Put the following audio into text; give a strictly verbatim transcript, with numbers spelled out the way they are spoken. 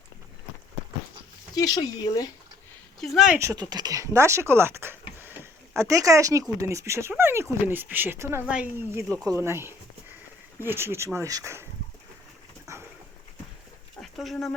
Ті, що їли, ті знають, що то таке. Да, шоколадка? А ти кажеш, нікуди не спішиш. Вона нікуди не спішить. Вона знає, її їдло коло неї. Їч, їч, малишка. А то вже на.